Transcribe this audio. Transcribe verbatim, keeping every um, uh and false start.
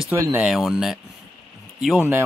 Questo è il neon. Io ho un neon.